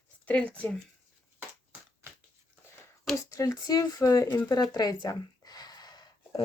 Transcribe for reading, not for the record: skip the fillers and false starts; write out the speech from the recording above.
Стрільці. У стрільців імператриця.